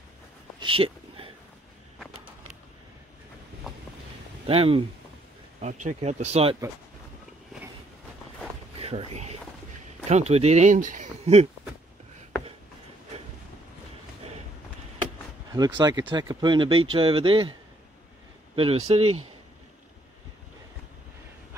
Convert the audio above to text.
Shit. Damn. I'll check out the site, but crikey. Come to a dead end. Looks like a Takapuna beach over there. Bit of a city.